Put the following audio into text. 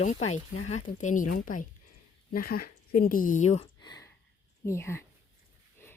ลงไปนะคะตั้งแต่นี้ลงไป นะคะ ขึ้นดีอยู่ นี่ค่ะ